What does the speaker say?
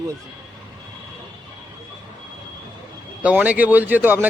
বলছি। তা অনেকে বলছে তো আপনাকে।